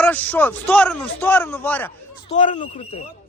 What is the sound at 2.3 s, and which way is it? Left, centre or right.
Speech, left.